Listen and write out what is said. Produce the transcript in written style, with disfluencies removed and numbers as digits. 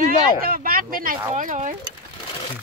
Cho bát bên này có rồi.